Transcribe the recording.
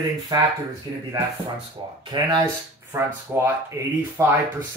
Factor is going to be that front squat. Can I front squat 85%